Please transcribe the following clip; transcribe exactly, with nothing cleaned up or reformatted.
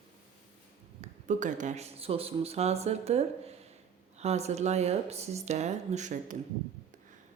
Bu qədər. Sosumuz hazırdır. Hazırlayıb siz də nuş edin.